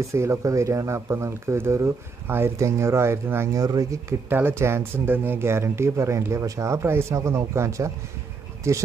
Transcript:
സെയിലൊക്കെ വരികയാണ്. അപ്പോൾ നിങ്ങൾക്ക് ഇതൊരു 1500 1500 രൂപയ്ക്ക് കിട്ടാനുള്ള ചാൻസ് ഉണ്ടെന്ന് ഞാൻ ഗ്യാരണ്ടി പറയുന്നില്ല. പക്ഷേ ആ പ്രൈസിനൊക്കെ നോക്കുകയെന്ന് വെച്ചാൽ അത്യാവശ്യം.